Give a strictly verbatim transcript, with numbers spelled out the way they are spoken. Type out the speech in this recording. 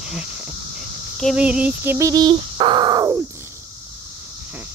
Skibidi, skibidi.